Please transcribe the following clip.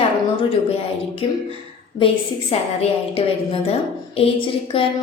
600 രൂപയായിരിക്കും basic salary ആയിട്ട് വരുന്നത്. ഏജ്.